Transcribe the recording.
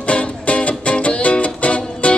Good.